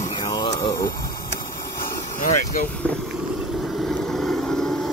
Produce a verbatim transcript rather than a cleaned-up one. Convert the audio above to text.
Uh-oh. All right, go.